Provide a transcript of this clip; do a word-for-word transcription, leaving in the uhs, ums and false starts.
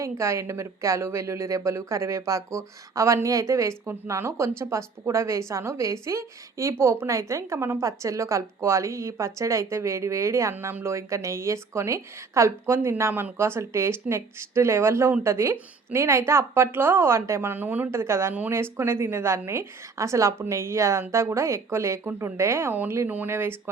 ఇంకా ఎండుమిరపకాయలు, వెల్లుల్లి రెబ్బలు, కరివేపాకు అవన్నీ అయితే వేసుకుంటున్నాను. కొంచెం పసుపు కూడా వేసాను. వేసి ఈ పోపునైతే ఇంకా మనం పచ్చడిలో కలుపుకోవాలి. ఈ పచ్చడి అయితే వేడి వేడి అన్నంలో ఇంకా నెయ్యి వేసుకొని కలుపుకొని తిన్నామనుకో అసలు టేస్ట్ నెక్స్ట్ లెవెల్లో ఉంటుంది. నేనైతే అప్పట్లో అంటే మన నూనె ఉంటుంది కదా, నూనె వేసుకునే తినేదాన్ని. అసలు అప్పుడు నెయ్యి అదంతా కూడా ఎక్కువ లేకుంటుండే, ఓన్లీ నూనె వేసుకొని.